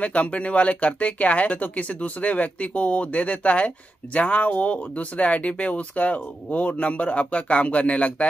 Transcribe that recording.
Company वाले करते क्या है तो किसी दूसरे व्यक्ति को वो दे देता है, जहां वो दूसरे आईडी पे उसका वो नंबर आपका काम करने लगता है।